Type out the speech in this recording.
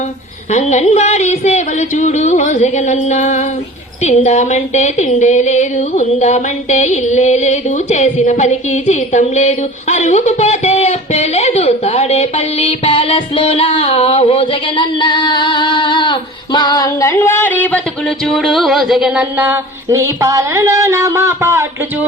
అంగన్వాడీ సేవలు చూడు ఓ జగనన్న. తిందామంటే తిండే లేదు, ఉందామంటే ఇల్లే లేదు, చేసిన పనికి జీతం లేదు, అరువుకు పోతే అప్పే లేదు, తాడేపల్లి ప్యాలెస్ లోనా ఓ జగనన్న. మా అంగన్వాడీ బతుకులు చూడు ఓ జగనన్న, నీ పాలనలోన మా పాటలు చూడు.